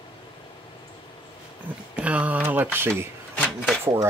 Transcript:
Let's see, before